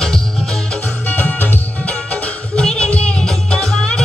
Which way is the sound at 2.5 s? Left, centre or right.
Centre.